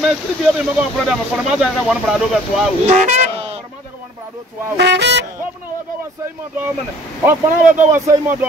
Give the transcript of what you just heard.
Mestri bie bie mɔ gɔ wɔ fɔlɛ dɛ, fɔlɛ ma zɛ kɛ wɔne brado bɛtoa o. Fɔlɛ ma zɛ kɛ wɔne brado toa o. Governor wɛ gɔ wɔ sɛ imɔ dɔ mene. Ɔkpana wɛ gɔ wɔ sɛ imɔ dɔ.